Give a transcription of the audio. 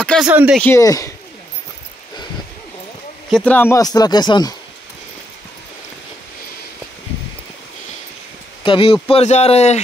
Location देखिए कितना मस्त लोकेशन। कभी ऊपर जा रहे।